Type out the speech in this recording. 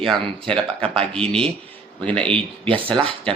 Yang saya dapatkan pagi ni mengenai biasalah.